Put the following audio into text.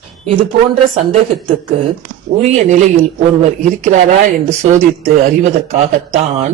இது போன்ற சந்தேகத்துக்கு உரிய நிலையில் ஒருவர் இருக்கிறாரா என்று சோதித்து அறிவதற்காகத்தான்.